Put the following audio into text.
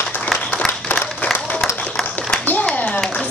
Yeah.